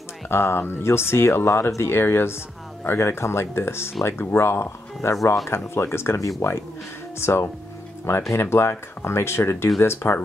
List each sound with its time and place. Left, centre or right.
0.3 s speech: left